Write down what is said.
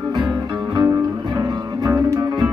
(no speech)